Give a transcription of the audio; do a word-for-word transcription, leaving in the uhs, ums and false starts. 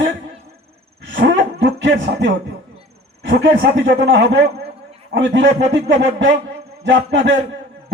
সুখ দুঃখের সাথী হতে, সুখের সাথী যত না হব, আমি দৃঢ় প্রতিজ্ঞাবদ্ধ যে আপনাদের।